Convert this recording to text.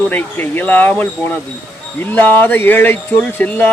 உரைக்க இயலாமல் போனது. இல்லாத ஏழை சொல் செல்லா.